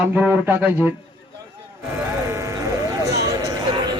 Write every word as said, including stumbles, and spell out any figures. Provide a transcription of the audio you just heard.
वर टाकायचे.